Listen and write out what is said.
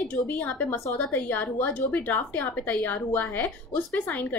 जो भी यहाँ पे मसौदा तैयार हुआ, जो भी ड्राफ्ट यहाँ पे तैयार हुआ है, उस पर साइन।